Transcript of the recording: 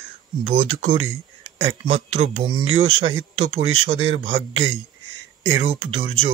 বোধ করি একমাত্র বঙ্গীয় সাহিত্য পরিষদের ভাগ্যেই এরূপ দুর্যোগ।